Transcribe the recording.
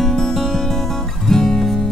(no speech)